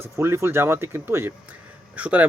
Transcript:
Fully full জামাতে কিন্তু এই যে সুতার।